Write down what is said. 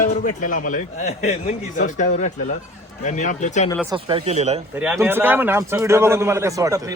भेटलेला आम्हाला एक सबस्क्रायबर भेटलेला, यांनी आपल्या चॅनलला सबस्क्राईब केलेला आहे. तरी आम्ही तुमचं काय म्हणणं, आमचा व्हिडिओ बघून तुम्हाला कसं वाटतं?